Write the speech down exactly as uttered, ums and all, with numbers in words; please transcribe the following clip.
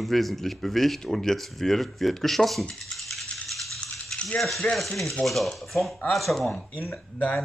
Wesentlich bewegt und jetzt wird, wird geschossen. Der schwere Zwillingsbolter vom Archeron in dein.